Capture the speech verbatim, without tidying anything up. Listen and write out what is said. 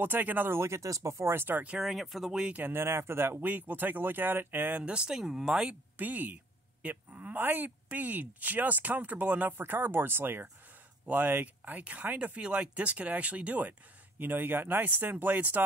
We'll take another look at this before I start carrying it for the week, and then after that week, we'll take a look at it, and this thing might be, it might be just comfortable enough for Cardboard Slayer. Like, I kind of feel like this could actually do it. You know, you got nice thin blade stock.